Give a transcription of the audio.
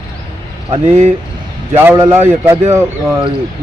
आणि ज्या वेळेला एखाद्या